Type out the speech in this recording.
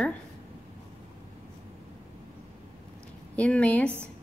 In this.